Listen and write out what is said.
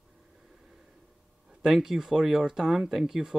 Thank you for your time. Thank you for